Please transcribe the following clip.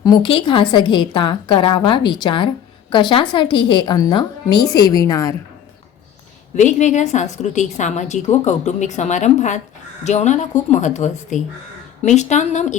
मुखी घास घेता करावा विचार, कशासाठी हे अन्न मी सेविणार. वेगवेगळ्या सांस्कृतिक, सामाजिक व कौटुंबिक समारंभात जेवणाला खूप महत्त्व असते. मिष्टान्नम.